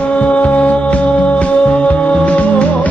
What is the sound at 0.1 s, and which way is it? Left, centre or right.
Music, left.